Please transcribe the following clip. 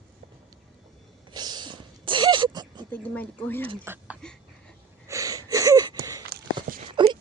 Kita pergi mandi kolam. Ui.